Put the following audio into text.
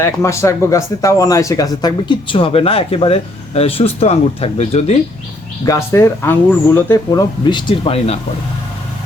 এক মাস রাখবো গাছে, তাও অনায়াসে গাছে থাকবে, কিচ্ছু হবে না, একেবারে সুস্থ আঙ্গুর থাকবে যদি গাছের আঙ্গুরগুলোতে কোনো বৃষ্টির পানি না পড়ে।